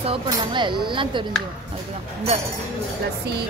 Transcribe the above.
Serve பண்ணுவாங்களோ எல்லாம் தெரிஞ்சிடும். அதுதான் இந்த லஸ்ஸி.